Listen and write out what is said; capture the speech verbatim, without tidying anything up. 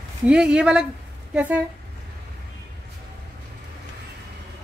ये ये वाला कैसा है?